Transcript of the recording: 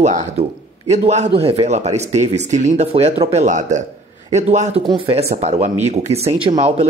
Eduardo. Eduardo revela para Esteves que Linda foi atropelada. Eduardo confessa para o amigo que sente mal pela